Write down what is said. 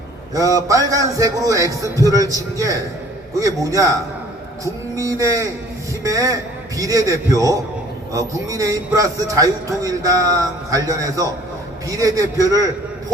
빨간색으로 X표를 친 게 그게 뭐냐? 국민의힘의 비례대표, 국민의힘 플러스 자유통일당 관련해서 비례대표를